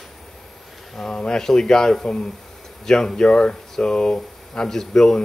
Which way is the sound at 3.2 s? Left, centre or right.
Left.